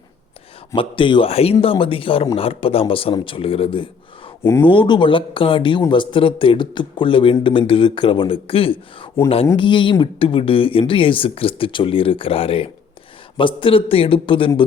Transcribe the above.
மத்தேயு 5ஆம் அதிகாரம் 40ஆம் வசனம் சொல்லுகிறது, உன்னோடு வழக்காடி உன் வஸ்திரத்தை எடுத்துக்கொள்ள வேண்டும் என்றிருக்கிறவனுக்கு உன் அங்கியையும் விட்டுவிடு என்று இயேசு கிறிஸ்து சொல்லியிருக்கிறாரே. வஸ்திரத்தை எடுப்பது என்பது